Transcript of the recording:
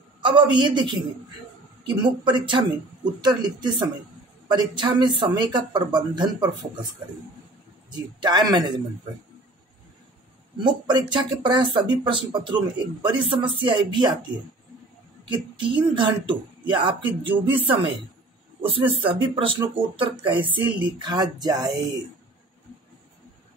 अब ये देखेंगे कि मुख्य परीक्षा में उत्तर लिखते समय परीक्षा में समय का प्रबंधन पर फोकस करेंगे जी, टाइम मैनेजमेंट पर। मुख्य परीक्षा के प्राय सभी प्रश्न पत्रों में एक बड़ी समस्या ये भी आती है कि 3 घंटों या आपके जो भी समय है उसमें सभी प्रश्नों को उत्तर कैसे लिखा जाए।